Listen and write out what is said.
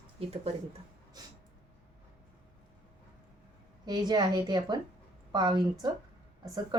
इथंपर्यंत. हे जे आहे ते आपण 1.25 इंच असं कट.